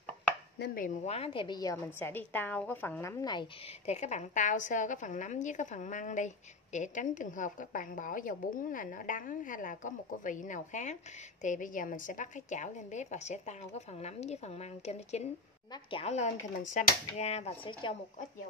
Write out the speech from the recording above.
Nó mềm quá thì bây giờ mình sẽ đi tao cái phần nấm này. Thì các bạn tao sơ cái phần nấm với cái phần măng đi, để tránh trường hợp các bạn bỏ vào bún là nó đắng hay là có một cái vị nào khác. Thì bây giờ mình sẽ bắt cái chảo lên bếp và sẽ tao cái phần nấm với phần măng cho nó chín. Bắt chảo lên thì mình sẽ bật ra và sẽ cho một ít dầu.